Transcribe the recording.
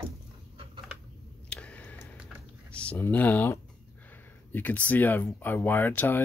So now you can see I wire tied